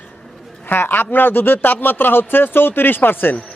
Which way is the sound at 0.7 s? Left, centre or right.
Left.